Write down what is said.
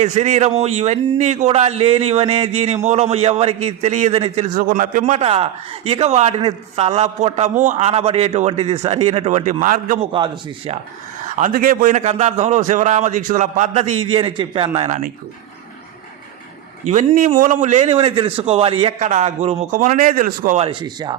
శరీరము ఇవన్నీ కూడా లేనివనే దీని మూలము ఎవరికి తెలియదని తెలుసుకున్న పిమ్మట ఇక వాటిని తలపుటము అనబడేటువంటిది సరైనటువంటి మార్గము కాదు శిష్య. అందుకే పోయిన కందార్థంలో శివరామ దీక్షితుల పద్ధతి ఇది అని చెప్పాను నాయన నీకు. ఇవన్నీ మూలము లేనివని తెలుసుకోవాలి. ఎక్కడ? గురుముఖముననే తెలుసుకోవాలి శిష్య.